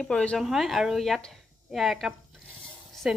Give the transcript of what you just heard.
প্ৰয়োজন হয়। আৰু ইয়াত এয়া একাপ চেনি।